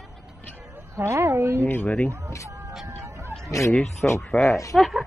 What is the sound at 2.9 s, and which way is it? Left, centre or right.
Vehicle, right.